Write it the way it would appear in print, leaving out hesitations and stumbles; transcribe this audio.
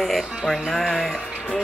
Or not.